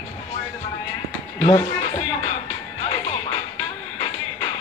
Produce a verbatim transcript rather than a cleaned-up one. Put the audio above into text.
لا.